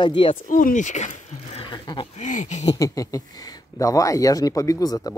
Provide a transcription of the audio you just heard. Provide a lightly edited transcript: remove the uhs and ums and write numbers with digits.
Молодец, умничка. Давай, я же не побегу за тобой.